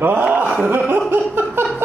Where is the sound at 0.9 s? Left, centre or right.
Right.